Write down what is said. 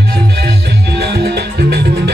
(no speech)